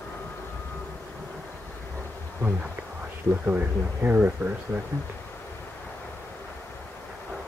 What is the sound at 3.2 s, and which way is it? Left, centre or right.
Speech, right.